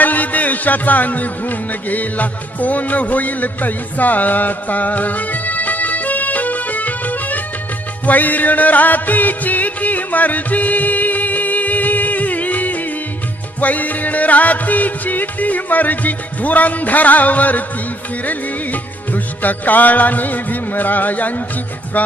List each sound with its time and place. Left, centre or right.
0.0 s a man's voice: left
8.0 s music: left